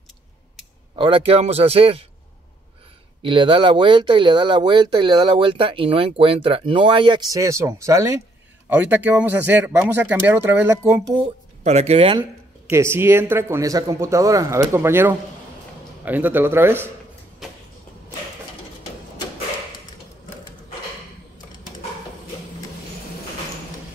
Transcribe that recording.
Ahora, ¿qué vamos a hacer? Y le da la vuelta, y le da la vuelta, y le da la vuelta, y no encuentra. No hay acceso, ¿sale? Ahorita, ¿qué vamos a hacer? Vamos a cambiar otra vez la compu para que vean que sí entra con esa computadora. A ver, compañero, aviéntatela otra vez.